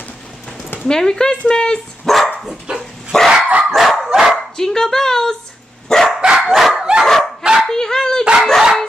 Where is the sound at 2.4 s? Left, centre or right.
Centre.